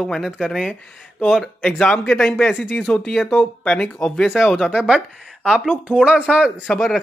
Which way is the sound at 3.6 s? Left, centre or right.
Left.